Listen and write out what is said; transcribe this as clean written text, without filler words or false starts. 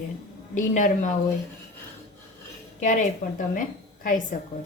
ડિનરમાં હોય, ક્યારેય પણ તમે ખાઈ શકો.